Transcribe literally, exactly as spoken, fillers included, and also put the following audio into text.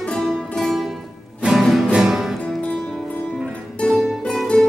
(no speech)